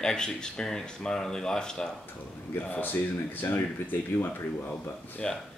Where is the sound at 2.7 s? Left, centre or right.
Left.